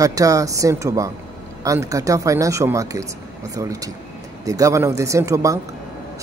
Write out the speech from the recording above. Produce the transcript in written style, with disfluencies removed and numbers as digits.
Qatar Central Bank and Qatar Financial Markets Authority. The governor of the central bank,